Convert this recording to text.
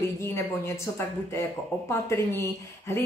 Lidí nebo něco, tak buďte jako opatrní.